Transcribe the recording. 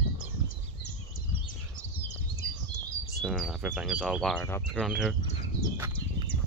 So everything is all wired up around here.